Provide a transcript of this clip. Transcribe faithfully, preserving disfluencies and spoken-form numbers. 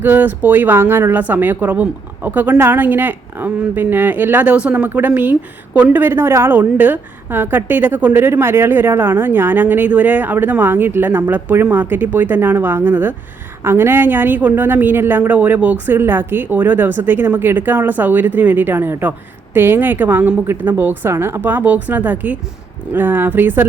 പോയി വാങ്ങാനുള്ള സമയക്കുറവും ഒക്കെ കൊണ്ടാണ് ഇങ്ങനെ. പിന്നെ എല്ലാ ദിവസവും നമുക്കിവിടെ മീൻ കൊണ്ടുവരുന്ന ഒരാളുണ്ട്, കട്ട് ചെയ്തൊക്കെ കൊണ്ടുവരുന്ന ഒരു മലയാളി ഒരാളാണ്. ഞാനങ്ങനെ ഇതുവരെ അവിടുന്ന് വാങ്ങിയിട്ടില്ല. നമ്മളെപ്പോഴും മാർക്കറ്റിൽ പോയി തന്നെയാണ് വാങ്ങുന്നത്. അങ്ങനെ ഞാൻ ഈ കൊണ്ടുവന്ന മീനെല്ലാം കൂടെ ഓരോ ബോക്സുകളിലാക്കി ഓരോ ദിവസത്തേക്ക് നമുക്ക് എടുക്കാനുള്ള സൗകര്യത്തിന് വേണ്ടിയിട്ടാണ് കേട്ടോ. തേങ്ങയൊക്കെ വാങ്ങുമ്പോൾ കിട്ടുന്ന ബോക്സാണ്. അപ്പോൾ ആ ബോക്സിനകത്താക്കി ഫ്രീസറിൽ.